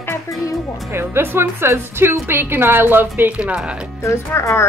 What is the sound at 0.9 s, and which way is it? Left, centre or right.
A woman's voice, right.